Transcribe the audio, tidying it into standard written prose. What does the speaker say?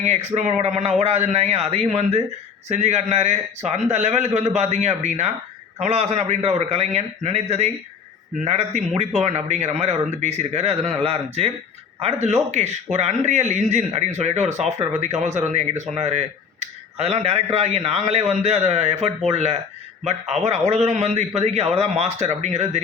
Experiment படம் பண்ணால் ஓடாதுன்னாங்க, அதையும் வந்து செஞ்சு காட்டினார். ஸோ அந்த லெவலுக்கு வந்து பார்த்தீங்க அப்படின்னா கமலஹாசன் அப்படின்ற ஒரு கலைஞன் நினைத்ததை நடத்தி முடிப்பவன் அப்படிங்கிற மாதிரி அவர் வந்து பேசியிருக்காரு. அதெல்லாம் நல்லா இருந்துச்சு. அடுத்து லோகேஷ் ஒரு அன்ரியல் இன்ஜின் அப்படின்னு சொல்லிட்டு ஒரு சாஃப்ட்வேர் பற்றி கமல் சார் வந்து என்கிட்ட சொன்னார். அதெல்லாம் டேரக்டர் ஆகி நாங்களே வந்து அதை எஃபர்ட் போடல, பட் அவர் அவ்வளோ தூரம் வந்து இப்போதைக்கு அவர் தான் மாஸ்டர் அப்படிங்கிறது தெரியும்.